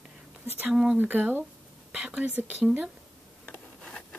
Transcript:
From this town long ago? Back when it was a kingdom?